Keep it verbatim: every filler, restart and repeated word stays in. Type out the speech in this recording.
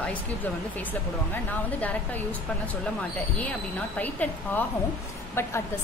Ice க்யூப்ஸை வந்து ஃபேஸில் போடுவாங்க. நான் வந்து டேரெக்டாக யூஸ் பண்ண சொல்ல மாட்டேன். ஏன் அப்படின்னா டைட்டன் ஆகும், but at the